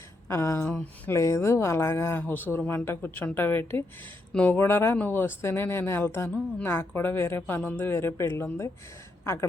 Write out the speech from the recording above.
లేదు అలాగా హుసూరుమంట కూర్చుంటావేటి, నువ్వు కూడా రా, నువ్వు వస్తేనే నేను వెళ్తాను, నాకు కూడా వేరే పని ఉంది, వేరే పెళ్ళి ఉంది అక్కడ.